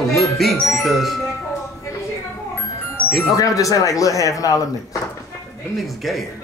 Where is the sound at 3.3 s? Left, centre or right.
Left.